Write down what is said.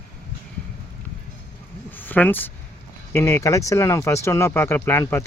Friends, இன்னைக்கு கலெக்ஷனில் நம்ம ஃபஸ்ட் ஒன்றா பார்க்குற பிளான்.